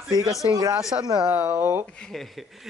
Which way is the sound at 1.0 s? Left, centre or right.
Right.